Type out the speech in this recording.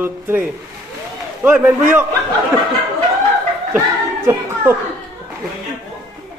Three. Uy, main buyok. Cukup.